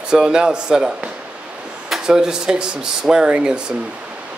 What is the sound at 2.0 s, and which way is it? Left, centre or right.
Speech, centre.